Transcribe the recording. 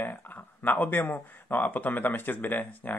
A na objemu. No a potom mi tam ještě zbyde.